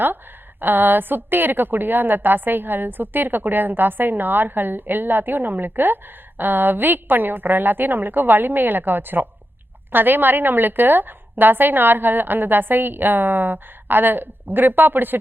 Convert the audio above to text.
சுற்றி இருக்கக்கூடிய அந்த தசைகள், சுற்றி இருக்கக்கூடிய அந்த தசை நார்கள் எல்லாத்தையும் நம்மளுக்கு வீக் பண்ணி விட்டுரும். எல்லாத்தையும் நம்மளுக்கு வலிமை இழக்க வச்சிரும். அதே மாதிரி நம்மளுக்கு தசை நார்கள், அந்த தசை அதை கிரிப்பாக பிடிச்சிட்டு.